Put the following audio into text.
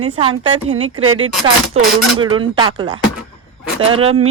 आणि सांगतायत हिने क्रेडिट कार्ड तोडून बिडून टाकला. तर मी.